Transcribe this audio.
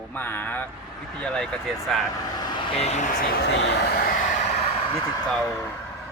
มหาวิทยาลัยเกษตรศาสตร์ KU 44นิสิตเก่า